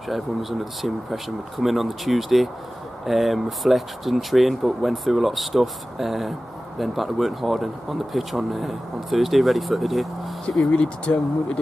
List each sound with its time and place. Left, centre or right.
0.1 s speech: centre
10.7 s speech: centre